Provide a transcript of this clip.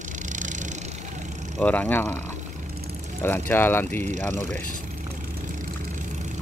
Orangnya jalan-jalan di anu guys.